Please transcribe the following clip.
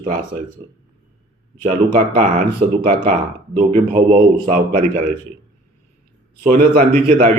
असायचं. जालू काका आणि सदू काका दोघे भाऊ भाऊ सावकारी करायचे. सोन्या चांदीचे दागिने.